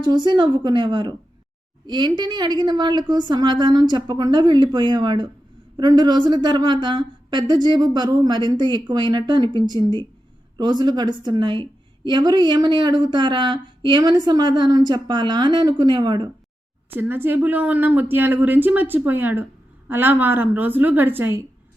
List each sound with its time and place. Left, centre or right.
0.0 s a woman's voice: centre